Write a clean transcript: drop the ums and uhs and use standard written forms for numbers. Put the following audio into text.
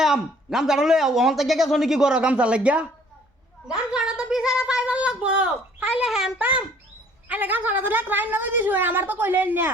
গামছাটা লই ওখান থেকে গেছো নাকি গরো গামছা লাগিয়া? গামছাটা তো বিচারা পাইবার লাগবো, পাইলে হ্যানতাম। আরে গামছাটা তো রাত রাইন না দিছো, আমার তো কইলেন না।